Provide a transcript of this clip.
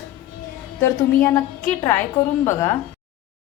तर तुम्ही या नक्की ट्राय करून बघा.